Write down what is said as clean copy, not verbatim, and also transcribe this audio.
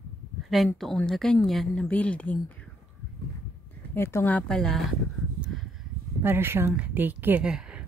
Rent to own na ganyan na building. Ito nga pala, para siyang daycare.